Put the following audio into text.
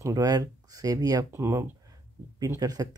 Dryer से भी आप पिन कर सकते।